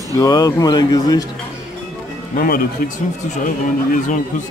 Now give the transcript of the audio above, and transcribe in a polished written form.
Ja, guck mal dein Gesicht. Mama, du kriegst 50 Euro, wenn du ihr so einen Kuss.